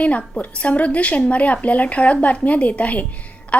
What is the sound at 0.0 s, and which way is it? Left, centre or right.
A woman's voice, left.